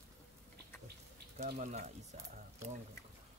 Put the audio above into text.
Kama na isa a gonga.